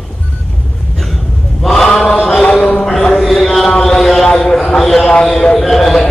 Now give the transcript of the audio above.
வானமும் மயிலும் படைத்து எல்லாம் வல்ல தந்தையாகிய இறைவன்.